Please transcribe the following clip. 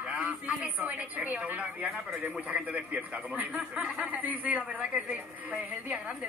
Sí, ¿A qué suene Chipiona? Esto es una diana, pero ya hay mucha gente despierta, como quien dice. Sí, la verdad que sí. Es el día grande.